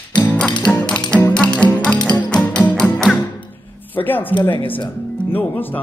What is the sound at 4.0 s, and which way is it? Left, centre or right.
Speech, left.